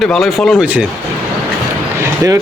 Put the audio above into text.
ভালোই ফলন হয়েছে।